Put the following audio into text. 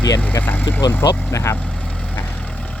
บียนเอกสารชุดโอนครบนะครับ